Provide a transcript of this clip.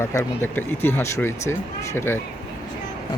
ঢাকার মধ্যে একটা ইতিহাস রয়েছে, সেটা।